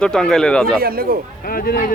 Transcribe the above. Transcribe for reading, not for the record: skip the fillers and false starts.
তো টাঙ্গাইলের রাজা।